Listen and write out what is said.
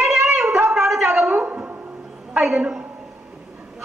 వృధా ప్రాణత్యాగము? అయినను.